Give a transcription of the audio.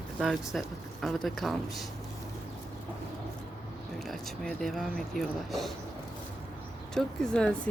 Ne kadar güzel, bakın arada kalmış. Böyle açmaya devam ediyorlar. Çok güzel.